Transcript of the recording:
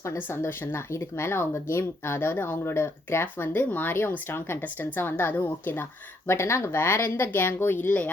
பண்ண சந்தோஷம் தான். இதுக்கு மேலே அவங்க கேம், அதாவது அவங்களோட கிராஃப் வந்து மாறி அவங்க ஸ்ட்ராங் கண்டஸ்டன்ஸாக வந்து அதுவும் ஓகே தான். பட் ஆனால் அங்கே வேறு எந்த கேங்கோ இல்லையா.